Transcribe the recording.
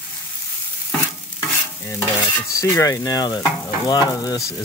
And I can see right now that a lot of this